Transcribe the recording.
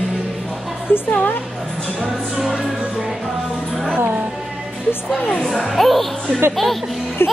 Who's that? Who's that?